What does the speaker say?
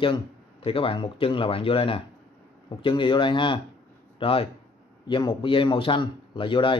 Chân thì các bạn một chân là bạn vô đây nè, một chân thì vô đây ha. Rồi dây một dây màu xanh là vô đây.